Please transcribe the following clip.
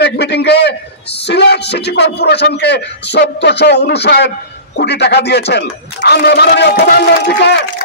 এক মিটিংয়ে সিলেট সিটি কর্পোরেশনকে 1459 কোটি টাকা দিয়েছেন। আমরা মাননীয় প্রধানমন্ত্রীকে।